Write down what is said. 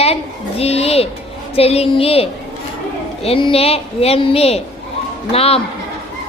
NGE challenge, NAME Nam.